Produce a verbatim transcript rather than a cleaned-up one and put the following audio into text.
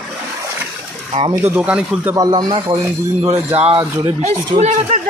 আমি তো দোকানই খুলতে পারলাম না কদিন দুদিন ধরে যা জোরে বৃষ্টি চলছে।